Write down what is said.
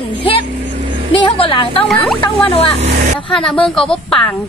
ႁဵတ်း မႄႈႁဝ်းၵေႃႈ လၢင်ႇတင်းဝၼ်းတင်းဝၼ်းဝႃႈ။ ၼႃႈၽႃႉၼႃႈမိူင်းၵေႃႈ ပေႃးပၢင်ႇ